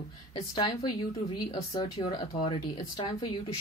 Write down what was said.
It's time for you to reassert your authority. It's time for you to